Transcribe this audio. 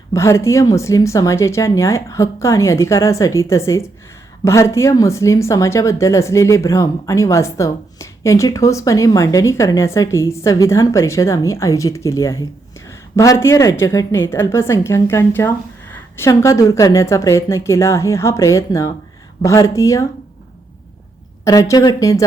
भारतीय मुस्लिम समाजाच्या न्याय, हक्क आणि अधिकारासाठी तसेच भारतीय मुस्लिम समाजाबद्दल असलेले भ्रम आणि वास्तव यांची ठोसपणे मांडणी करण्यासाठी संविधान परिषद आम्ही आयोजित केली आहे. भारतीय राज्यघटनेत अल्पसंख्याकांच्या शंका दूर करण्याचा प्रयत्न केला आहे. हा प्रयत्न भारतीय राज्यघटनेत.